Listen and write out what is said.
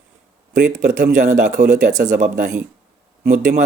प्रेत प्रथम ज्यानं दाखवलं त्याचा जबाब नाही. मुद्देमाल.